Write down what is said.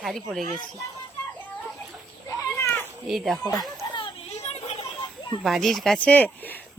শাড়ি পরে গেছি। এই দেখো বাড়ির কাছে।